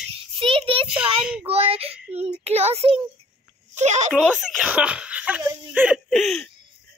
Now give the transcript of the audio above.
See this one go closing. Closing. Closing.